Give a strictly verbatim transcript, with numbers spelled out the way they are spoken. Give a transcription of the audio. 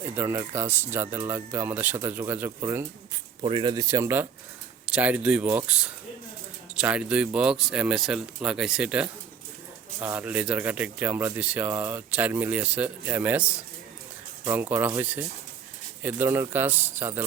এই ধরনের কাজ যাদের লাগবে আমাদের সাথে যোগাযোগ করেন। পরিটা দিচ্ছি আমরা চার দুই বক্স, চার দুই box M S L লাগাইছে এটা। আর লেজার কাট একটি আমরা দিচ্ছি চার মিলি আছে এম এস, রং করা হয়েছে। এ ধরনের কাজ যাদের।